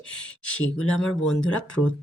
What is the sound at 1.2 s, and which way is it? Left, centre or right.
Speech, left.